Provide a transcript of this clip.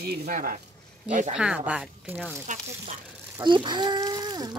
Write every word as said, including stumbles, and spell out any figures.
ยี่สิบห้าบาท ยี่สิบห้าบาทพี่น้อง ยี่สิบห้า